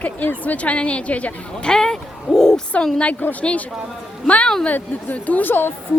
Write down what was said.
Zwyczajne niedźwiedzie. Te są najgroźniejsze. Mają dużo.